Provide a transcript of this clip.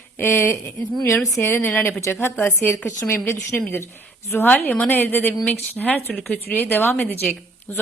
Bilmiyorum Seher'e neler yapacak. Hatta Seher'i kaçırmayı bile düşünebilir. Zuhal Yaman'ı elde edebilmek için her türlü kötülüğe devam edecek.